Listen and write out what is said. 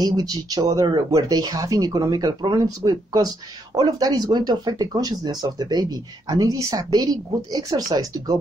with each other? Were they having economical problems? Because all of that is going to affect the consciousness of the baby. And it is a very good exercise to go